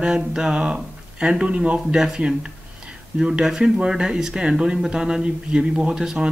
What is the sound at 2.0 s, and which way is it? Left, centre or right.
Speech, centre.